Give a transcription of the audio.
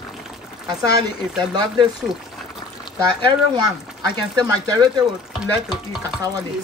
Cassava leaf is a lovely soup that everyone, I can say majority would like to eat cassava leaf.